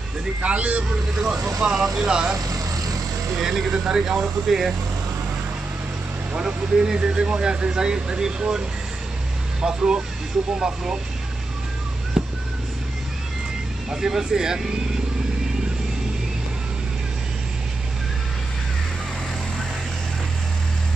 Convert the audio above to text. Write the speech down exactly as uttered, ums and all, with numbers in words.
Jadi colour pun kita tengok so far alhamdulillah eh. Okey, yang ni kita tarik yang warna putih eh. Warna putih ni saya tengok yang saya tarik tadi pun bathrobe, itu pun bathrobe. Masih bersih eh.